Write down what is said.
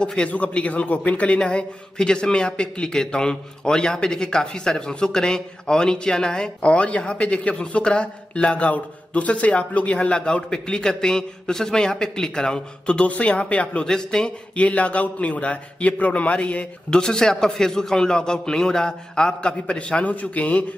Facebook application को open कर लेना है। फिर जैसे मैं यहाँ पे क्लिक करता हूँ और यहाँ पे देखिए काफी सारे ऑप्शन शो करें और नीचे आना है और यहाँ पे देखिए ऑप्शन शो करा लॉग आउट। दोस्तों से आप लोग यहाँ लॉग आउट पे क्लिक करते हैं। दोस्तों मैं यहाँ पे क्लिक कर रहा हूँ तो दोस्तों यहाँ पे आप लोग देखते हैं ये लॉग आउट नहीं हो रहा है, ये प्रॉब्लम आ रही है। दोस्तों से आपका Facebook account log out नहीं हो रहा, आप काफी परेशान हो चुके हैं।